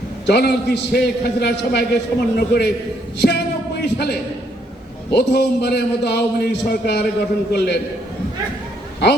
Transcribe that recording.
জননেত্রী শেখ হাসিনা সবাইকে সমন্বয় করে 96 সালে প্রথমবারের মতো আওয়ামী লীগ সরকার গঠন করলেন।